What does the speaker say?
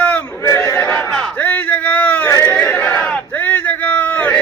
Jai Jagan, Jai Jagan.